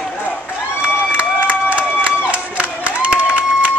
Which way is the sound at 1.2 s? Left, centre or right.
Right.